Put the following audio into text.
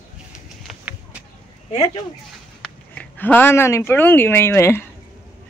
हाँ नानी, पढ़ूंगी मैं।